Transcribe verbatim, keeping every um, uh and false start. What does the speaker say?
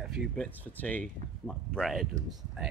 A few bits for tea, like bread and